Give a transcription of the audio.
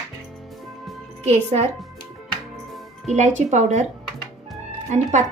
केसर, इलायची पावडर आणि.